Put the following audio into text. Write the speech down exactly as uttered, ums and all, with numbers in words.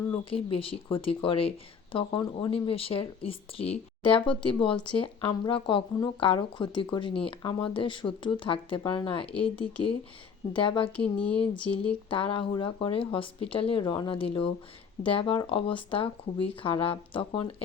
লোকে বেশি ক্ষতি করে। তখন অনিমেষের স্ত্রী দেবতী বলছে, আমরা কখনো কারো ক্ষতি করিনি, আমাদের শত্রু থাকতে পারে না। এইদিকে দেবাকে নিয়ে ঝিলিক তাড়াহুড়া করে হসপিটালে রওনা দিল। দেবার অবস্থা খুবই খারাপ। তখন।